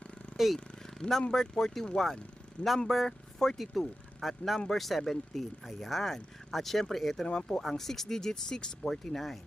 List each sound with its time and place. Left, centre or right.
0.3 s speech: centre
0.8 s a sound: centre
1.3 s speech: centre
3.6 s speech: centre
7.3 s speech: left
7.6 s speech: centre
8.9 s speech: centre